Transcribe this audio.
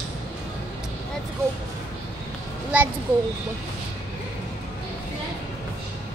Let's go. Let's go.